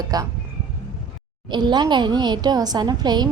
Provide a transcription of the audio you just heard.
വെക്കാം. എല്ലാം കഴിഞ്ഞ് ഏറ്റവും അവസാനം ഫ്ലെയിം